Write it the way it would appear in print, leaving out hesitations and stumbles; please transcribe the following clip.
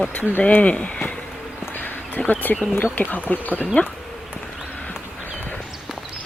같은데 제가 지금 이렇게 가고 있거든요.